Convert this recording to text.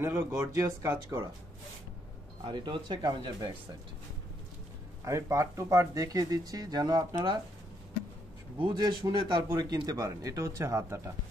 প্যানেলও gorgeous কাজ করা। আর এটা হচ্ছে কামিজের ব্যাক সাইড। আমি part two part দেখিয়ে দিচ্ছি যেন আপনারা বুঝে শুনে তারপরে কিনতে পারেন। এটা হচ্ছে হাতাটা।